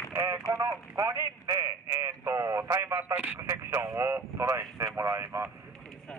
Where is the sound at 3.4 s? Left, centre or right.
Right.